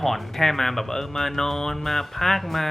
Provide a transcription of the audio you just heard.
ผ่อนแค่มาแบบมานอนมาพักมา